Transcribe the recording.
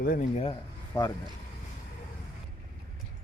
நீங்கள் பாருங்கள்.